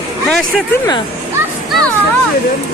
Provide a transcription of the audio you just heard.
Başlatayım mı? Başlatıyorum.